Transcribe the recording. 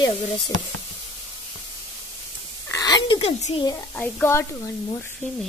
Aggressive. And you can see I got one more female.